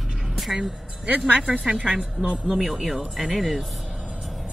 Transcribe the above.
It's my first time trying lomi o'io, and it is.